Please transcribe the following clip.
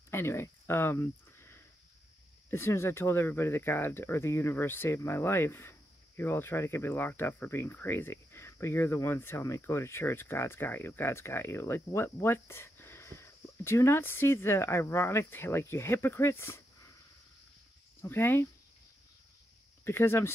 Anyway, as soon as I told everybody that God or the universe saved my life, you all try to get me locked up for being crazy. But you're the ones telling me, go to church, God's got you, God's got you. Like, what? Do you not see the ironic, like, you hypocrites? Okay? Because I'm